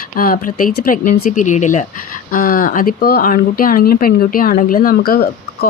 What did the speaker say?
പ്രത്യേകിച്ച് പ്രഗ്നൻസി പീരീഡിൽ. അതിപ്പോൾ ആൺകുട്ടിയാണെങ്കിലും പെൺകുട്ടിയാണെങ്കിലും നമുക്ക്.